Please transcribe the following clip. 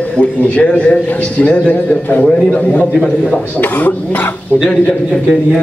والإنجاز استنادا إلى القوانين المنظمة لقطاع السجون، وذلك بالإمكانيات.